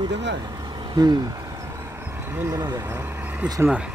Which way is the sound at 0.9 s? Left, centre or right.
Right.